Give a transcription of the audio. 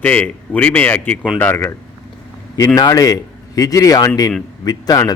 உரிமையாக்கி கொண்டார்கள். இந்நாளே ஹிஜ்ரி ஆண்டின் வித்தானது.